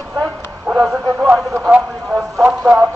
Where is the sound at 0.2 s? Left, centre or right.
Centre.